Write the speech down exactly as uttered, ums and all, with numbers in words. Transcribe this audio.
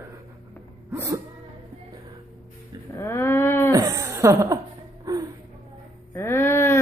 Mm. Mm.